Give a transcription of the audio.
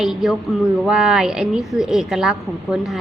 ยกมือไหว้ อันนี้คือเอกลักษณ์ของคนไทย